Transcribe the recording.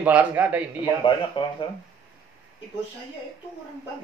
Bangladesh nggak ada, India. Emang banyak orang sana. Ibu saya itu orang Bangladesh.